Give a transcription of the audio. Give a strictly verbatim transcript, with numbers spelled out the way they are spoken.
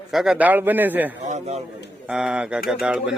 કાકા, દાળ બને છે? હા, કાકા, દાળ બને.